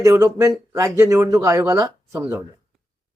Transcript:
Development राज्य निवडणूक आयोगाला समजावल्या.